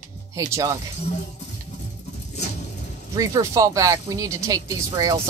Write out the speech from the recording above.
Hey, Junk. Reaper, fall back. We need to take these rails